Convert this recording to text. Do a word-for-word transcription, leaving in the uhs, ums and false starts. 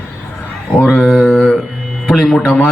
ஒரு புளி மூட்டை.